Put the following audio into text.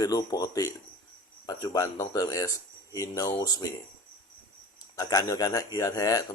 เป็นรูปปกติ ปัจจุบันต้องเติม s he knows me หลักการเดียวกันฮะกริยาแท้ต้อง